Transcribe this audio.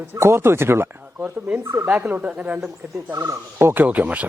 കോർത്ത് വെച്ചിട്ടുള്ള. കോർത്ത് മീൻസ് ബാക്കിലോട്ട് അങ്ങനെ രണ്ടും കെട്ടി വെച്ച് അങ്ങനെയുള്ളത്. ഓക്കെ ഓക്കെ മാഷെ.